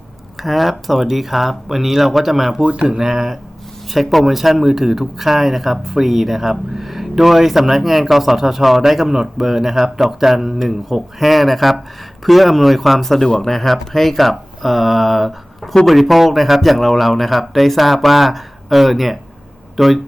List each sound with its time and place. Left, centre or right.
0.3 s speech: centre
2.6 s speech: right
2.8 s speech: centre
3.9 s speech: centre